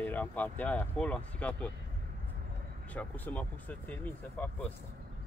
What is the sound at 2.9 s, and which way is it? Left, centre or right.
Speech, centre.